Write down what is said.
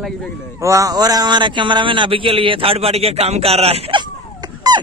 और हमारा कैमरामैन अभी के लिए थर्ड पार्टी के काम कर रहा है।